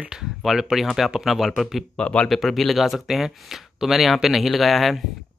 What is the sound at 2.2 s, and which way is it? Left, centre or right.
Speech, centre.